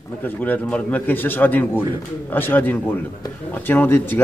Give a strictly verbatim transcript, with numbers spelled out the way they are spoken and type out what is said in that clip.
ما كتقول هذا المرض ما كاينش، اش غادي نقول لك؟ اش غادي نقول لك؟ عرفتي نوضي.